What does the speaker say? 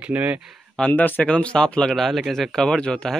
देखने में अंदर से एकदम साफ लग रहा है, लेकिन इसका कवर जो होता है।